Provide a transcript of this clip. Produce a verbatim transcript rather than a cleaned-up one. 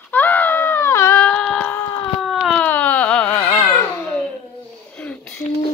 Ah!